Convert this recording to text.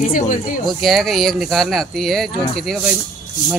वो क्या है कि एक निकालने आती है जो कहती है भाई।